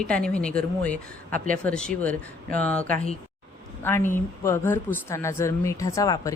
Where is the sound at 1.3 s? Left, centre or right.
Right.